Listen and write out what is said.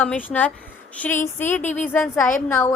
Commissioner Shri C division Saheb નાઓ.